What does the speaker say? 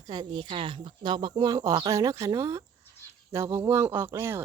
สวัสดีค่ะ ดอกบักม่วงออกแล้วเนาะค่ะเนาะ ดอกบักม่วงออกแล้ว